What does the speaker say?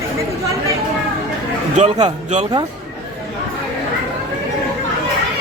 জল খা, জল খা।